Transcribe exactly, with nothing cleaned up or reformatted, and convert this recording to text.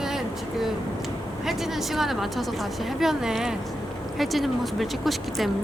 지금 해지는 시간에 맞춰서 다시 해변에 해지는 모습을 찍고 싶기 때문에.